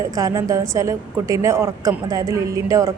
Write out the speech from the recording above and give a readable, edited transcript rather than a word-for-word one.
കാരണം എന്താണെന്ന് വെച്ചാൽ കുട്ടീന്റെ ഉറക്കം, അതായത് ലില്ലിന്റെ ഉറക്കം.